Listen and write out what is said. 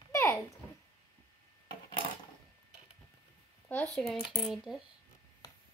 Bed. First, you're going to need this.